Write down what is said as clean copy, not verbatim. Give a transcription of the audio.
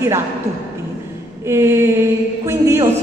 Tutti. E quindi io